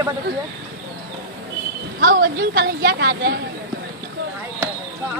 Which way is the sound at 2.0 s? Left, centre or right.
Right.